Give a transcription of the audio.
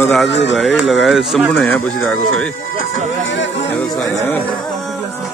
दाजुभाइ लगायत सम्पूर्ण यहाँ बसिरहेको छ है।